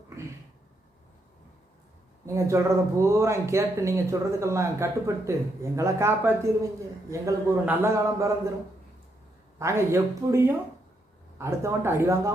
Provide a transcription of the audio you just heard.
நீங்கள் சொல்கிறத பூரா கேட்டு நீங்கள் சொல்கிறதுக்கெல்லாம் கட்டுப்பட்டு எங்களை காப்பாற்றிடுவீங்க. எங்களுக்கு ஒரு நல்ல காலம் பிறந்துடும். நாங்கள் எப்படியும் அடுத்தவன்ட்டு அடி வாங்காம.